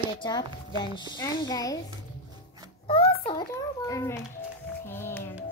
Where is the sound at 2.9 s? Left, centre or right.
Left.